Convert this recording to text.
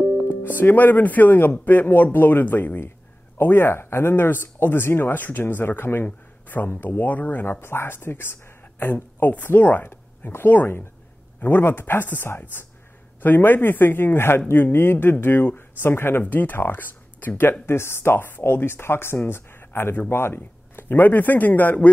So you might have been feeling a bit more bloated lately. Oh yeah, and then there's all the xenoestrogens that are coming from the water and our plastics, and oh, fluoride and chlorine. And what about the pesticides? So you might be thinking that you need to do some kind of detox to get this stuff, all these toxins out of your body. You might be thinking that with